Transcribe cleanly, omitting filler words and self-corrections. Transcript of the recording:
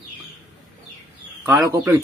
Kalau kopling.